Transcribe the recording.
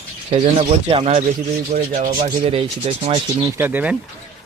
সেই জন্য বলছি আপনারা বেশি বেশি করে জাবা পাখিদের এই শীতের সময় সিডমিক্সটা দেবেন।